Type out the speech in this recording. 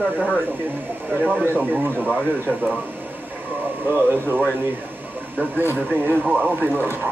Start to hurt. There's probably some bruising, but I get it checked out. It's the right knee. The thing is, bro, I don't think nothing's.